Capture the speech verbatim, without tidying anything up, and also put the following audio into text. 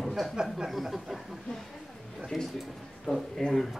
Two students. But um,